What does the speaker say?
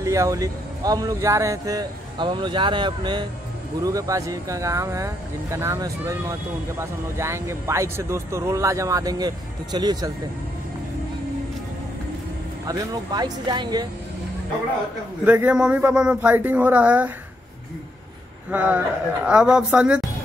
लिया होली। अब हम लोग जा रहे थे, अब हम लोग जा रहे हैं अपने गुरु के पास, जिनका नाम है सूरज महतो, उनके पास हम लोग जाएंगे बाइक से दोस्तों, रोला जमा देंगे। तो चलिए चलते हैं। अभी हम लोग बाइक से जाएंगे। देखिए मम्मी पापा में फाइटिंग हो रहा है। हाँ, अब संजय।